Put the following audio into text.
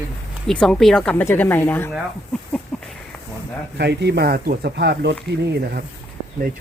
อีก2 ปีเรากลับมาเจอกันใหม่นะ แล้ว หมดแล้ว ใครที่มาตรวจสภาพรถที่นี่นะครับ ใน